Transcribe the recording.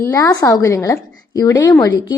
എല്ലാ സൗകര്യങ്ങളും ഇവിടെയും ഒരുക്കി.